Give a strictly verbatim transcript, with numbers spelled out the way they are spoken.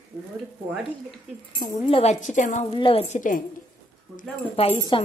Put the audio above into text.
ஒரு கோடி இருக்கு. உள்ளே வச்சிட்டேம்மா, உள்ளே வச்சிட்டேன். உள்ள பைசா.